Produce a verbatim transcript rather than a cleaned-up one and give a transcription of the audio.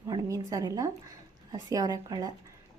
ಒಣ ಮೀನು ಸಾರಿಲ್ಲ, ಹಸಿ ಅವರೆಕಾಳು.